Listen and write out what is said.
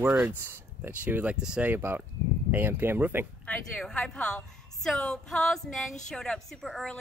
Words that she would like to say about AMPM Roofing. I do. Hi, Paul. So Paul's men showed up super early.